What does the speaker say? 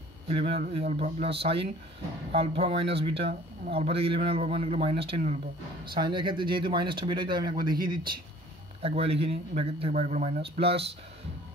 11 alpha plus sine alpha minus beta, alpha থেকে 11 alpha মানে -10 alpha. সাইনের ক্ষেত্রে যেহেতু মাইনাসটা বেরোয়, তাই আমি একবার দেখিয়ে দিচ্ছি, একবার লিখে নিই, ব্র্যাকেট থেকে বাইর করে মাইনাস প্লাস।